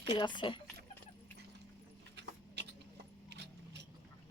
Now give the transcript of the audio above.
Piece আছে।